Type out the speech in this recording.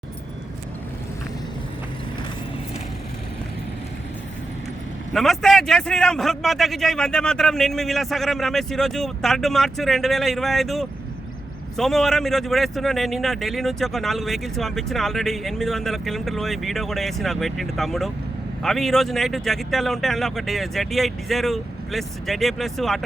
నమస్తే, జై శ్రీరామ్, భరత్ మాతాకి జై, వందే మాతరం. నేను మీ విలాసాగరం రమేష్. ఈరోజు 3 మార్చి 2025 సోమవారం. ఈరోజు విడేస్తున్నా. నేను నిన్న ఢిల్లీ నుంచి ఒక 4 వెహికల్స్ పంపించిన. ఆల్రెడీ 800 కిలోమీటర్లు పోయి వీడియో కూడా వేసి నాకు పెట్టిండు తమ్ముడు. అవి ఈరోజు నైట్ జగిత్యాలలో ఉంటాయి. అందులో ఒక ZDI Dzire plus, ZDI plus auto.